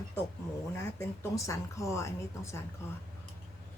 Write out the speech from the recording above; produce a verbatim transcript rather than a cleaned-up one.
ตกหมูนะ เป็นตรงสันคอ อันนี้ตรงสันคอ